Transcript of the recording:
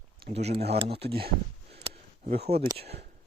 Дуже негарно тоді виходить.